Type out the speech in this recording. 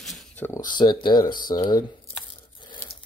So we'll set that aside.